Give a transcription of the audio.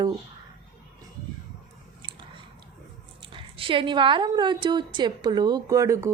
శనివారం రోజు చెప్పులు, గొడుగు.